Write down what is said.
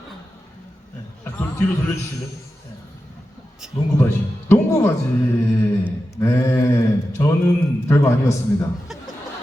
네. 아, 뒤로 돌려주실래요? 네. 농구 바지. 농구 바지. 네. 저는 별거 아니었습니다.